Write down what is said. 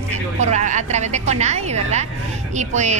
A través de CONADI, ¿verdad? Y pues